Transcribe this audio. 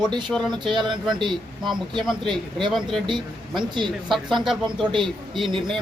కోటీశ్వరులను చేయాలనేటువంటి మా ముఖ్యమంత్రి రేవంత్ రెడ్డి మంచి సత్సంకల్పంతో ఈ నిర్ణయం.